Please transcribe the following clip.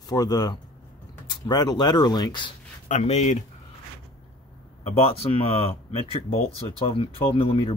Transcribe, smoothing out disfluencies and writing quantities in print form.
For the ladder links, I bought some metric bolts, 12 millimeter.